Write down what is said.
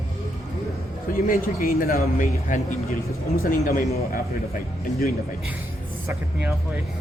So you mentioned kanina na may hand injuries. So, kumusta na yung kamay mo after the fight and during the fight? Sakit nga po eh.